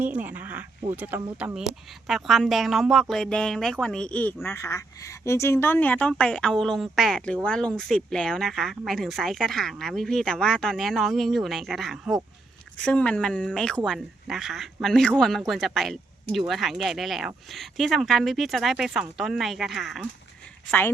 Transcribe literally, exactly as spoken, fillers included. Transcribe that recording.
เนี่ยนะคะหูจะตะมุตะมิ แต่ความแดงน้องบอกเลยแดงได้กว่านี้อีกนะคะ จริงๆต้นเนี้ยต้องไปเอาลงแปดหรือว่าลงสิบแล้วนะคะ หมายถึงไซส์กระถางนะพี่ๆแต่ว่าตอนนี้น้องยังอยู่ในกระถางหก ซึ่งมันมันไม่ควรนะคะ มันไม่ควรมันควรจะไปอยู่กระถางใหญ่ได้แล้ว ที่สำคัญพี่ๆจะได้ไปสองต้นในกระถาง ไซส์